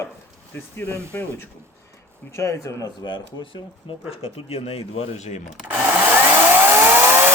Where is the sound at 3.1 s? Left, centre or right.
Left.